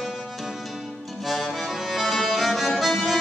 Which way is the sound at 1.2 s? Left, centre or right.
Centre.